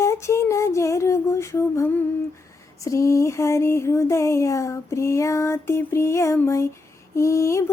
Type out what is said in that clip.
జరుగు శుభం. శ్రీహరి హృదయ ప్రియాతి ప్రియమై ఈ.